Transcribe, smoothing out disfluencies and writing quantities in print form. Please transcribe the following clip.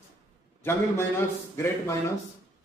Jungle mynas, great mynas.